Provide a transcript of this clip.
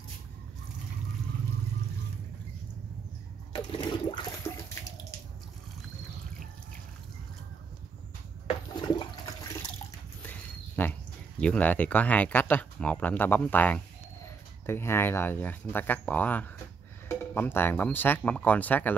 Này, dưỡng lệ thì có hai cách đó. Một là chúng ta bấm tàn, thứ hai là chúng ta cắt bỏ, bấm tàn, bấm sát, bấm con sát ra.